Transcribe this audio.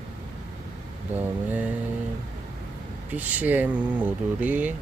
그 다음에 PCM 모듈이